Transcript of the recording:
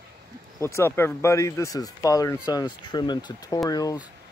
What's up, everybody? This is Father and Son's Trimming Tutorials.